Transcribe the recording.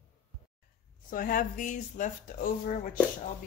So I have these left over, which I'll be